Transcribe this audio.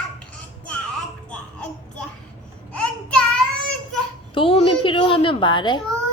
도움이 필요하면 말해.